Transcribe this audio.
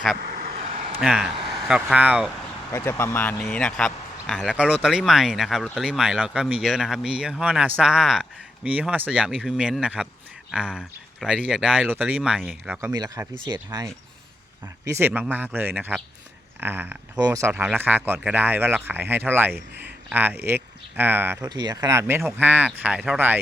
ครับ คร่าวๆก็จะประมาณนี้นะครับแล้วก็โรตารี่ใหม่นะครับโรตารี่ใหม่เราก็มีเยอะนะครับ มียี่ห้อนาซามียี่ห้อสยามอิควิปเมนต์นะครับ ใครที่อยากได้โรตารี่ใหม่ เราก็มีราคาพิเศษให้ พิเศษมากๆเลยนะครับ โทรสอบถามราคาก่อนก็ได้ว่าเราขายให้เท่าไหร่ RX โทษทีขนาดเมตร65ขายเท่าไหร่